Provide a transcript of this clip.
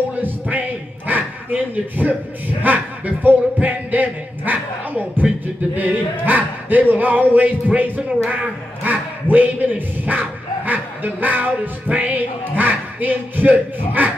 Oldest thing in the church before the pandemic. I'm going to preach it today. They were always praising around, waving and shouting. The loudest thing in church.